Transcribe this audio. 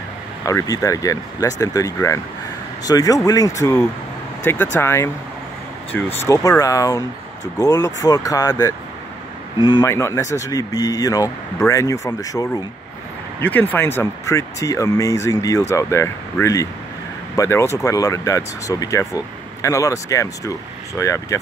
I'll repeat that again, less than 30 grand. So if you're willing to take the time to scope around, to go look for a car that might not necessarily be, you know, brand new from the showroom, you can find some pretty amazing deals out there, really. But there are also quite a lot of duds, so be careful. And a lot of scams too. So yeah, be careful.